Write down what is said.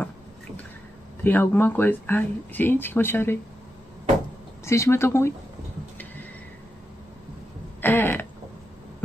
Tem alguma coisa. Ai, gente, que eu chorei. Sentimento ruim. É.